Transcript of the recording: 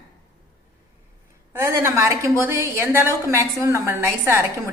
அதாவது நம்ம அரைக்கும் போது எந்த அளவுக்கு மேக்ஸிமம் நம்ம நைஸாக அரைக்க முடியும்.